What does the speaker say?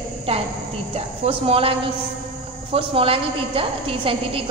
Tan theta. For small angle theta, T sin theta.